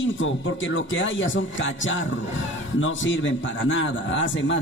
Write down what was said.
Porque lo que hay ya son cacharros, no sirven para nada, hacen más.